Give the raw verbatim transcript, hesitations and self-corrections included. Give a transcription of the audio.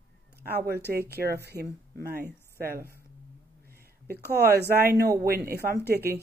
I will take care of him myself. Because I know when, if I'm taking